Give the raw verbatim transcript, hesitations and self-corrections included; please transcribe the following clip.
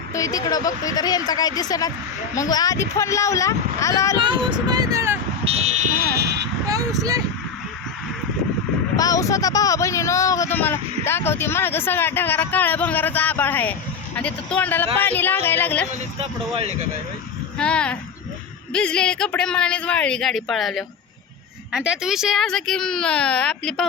तोय तिकडं बघतोय तर यांचा काय दिसेनाच. मग आधी फोन लावला, आलो आलो. पाऊस बायदळा. हा. पाऊस लय. पाऊस होता भावा बहिणीनो, हो तुम्हाला दाखवते माग सगळा ढगारा काळ्या भंगाराचा आबाळ आहे आणि तिथं तोंडाला पाणी लागायला लागलं. कपडे वाळले का काय? हा, भिजलेले कपडे मनानेच वाळली गाडी पळाल्या. आणि त्यात विषय असा की म, आपली भाऊ.